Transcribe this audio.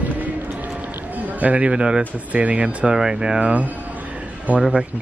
I didn't even notice the staining until right now. I wonder if I can